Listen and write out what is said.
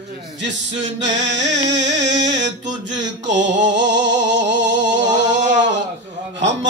जिसने तुझको हम।